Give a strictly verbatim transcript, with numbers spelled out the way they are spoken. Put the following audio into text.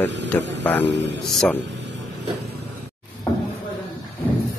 depan sound.